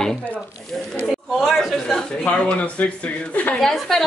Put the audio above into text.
Horse or something. Power 106 tickets. Yes, pero.